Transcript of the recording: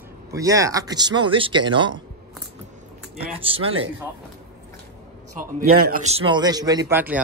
But yeah, I could smell this getting hot. Yeah, I could smell it. Hot. It's hot on the Yeah, I could smell this really badly.